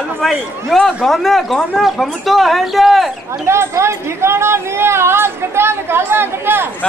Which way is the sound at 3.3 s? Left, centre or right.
Right.